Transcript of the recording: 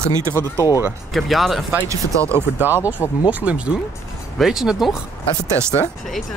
Genieten van de toren. Ik heb Jade een feitje verteld over dadels, wat moslims doen. Weet je het nog? Even testen. Ze eten.